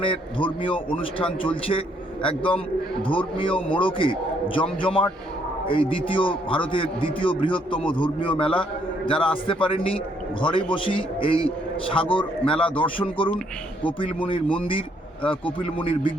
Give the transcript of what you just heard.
ধর্মীয় অনুষ্ঠান চলছে, একদম ধর্মীয় মোড়কে জমজমাট এই ভারতের দ্বিতীয় বৃহত্তম ধর্মীয় মেলা। যারা আসতে পারেননি ঘরে বসেই এই সাগর মেলা দর্শন করুন। কপিল মুনির মন্দির, কপিল মুনির।